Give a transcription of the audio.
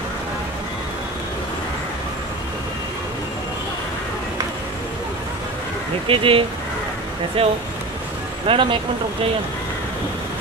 निक्की जी कैसे हो? मैडम एक मिनट रुक जाइए ना।